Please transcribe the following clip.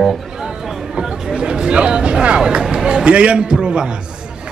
Je jen pro vás.